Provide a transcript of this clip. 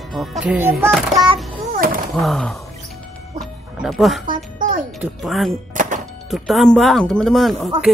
Oke. Wow. Ada apa? Depan truk tambang, teman-teman. Oke.